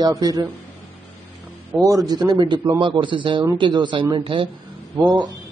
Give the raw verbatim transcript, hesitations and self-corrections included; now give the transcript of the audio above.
या फिर और जितने भी डिप्लोमा कोर्सेज हैं उनके जो असाइनमेंट है वो।